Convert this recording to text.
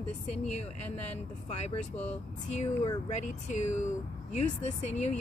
The sinew, and then the fibers will, once you are ready to use the sinew,